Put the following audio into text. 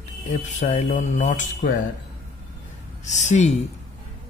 Epsilon naught square C.